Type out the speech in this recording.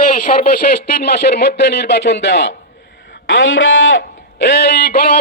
সর্বশেষ 3 মাসের মধ্যে নির্বাচন দেওয়া। আমরা এই গণ